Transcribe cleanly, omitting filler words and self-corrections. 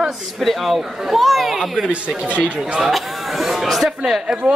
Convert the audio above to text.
Spit it out. Why? Oh, I'm going to be sick if she drinks that. Stephanie, everyone.